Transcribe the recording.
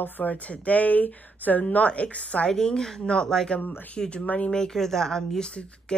For today. So not exciting, not like a huge money maker that I'm used to.